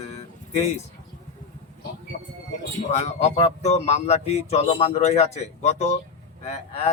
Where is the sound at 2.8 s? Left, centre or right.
Left.